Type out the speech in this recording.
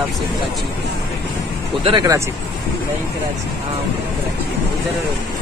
आपसे कराची। उधर है कराची? नहीं, कराची, हाँ उधर है कराची, इधर।